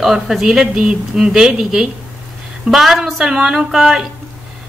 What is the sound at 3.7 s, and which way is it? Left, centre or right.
Speech, centre.